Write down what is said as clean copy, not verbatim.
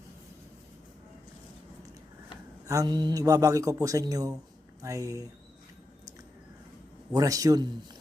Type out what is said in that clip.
Ang ibabahagi ko po sa inyo ay orasyon.